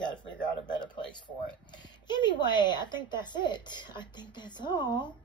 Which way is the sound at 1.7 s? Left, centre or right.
Centre.